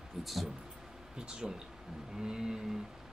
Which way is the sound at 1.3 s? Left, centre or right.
Right.